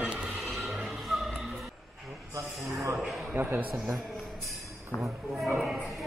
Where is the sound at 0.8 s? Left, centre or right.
Centre.